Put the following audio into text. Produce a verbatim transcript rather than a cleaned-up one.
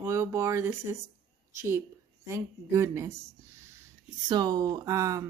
Oil bar. This is cheap. Thank goodness. So, um,